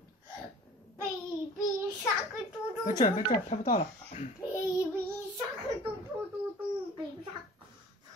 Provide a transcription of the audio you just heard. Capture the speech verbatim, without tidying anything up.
Baby shark 嘟嘟。别这，别这，拍不到了。 Baby shark 嘟嘟嘟嘟，Baby shark。